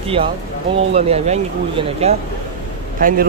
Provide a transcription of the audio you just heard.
Ideal, balonlarni ham yangi qo'yilgan ekan.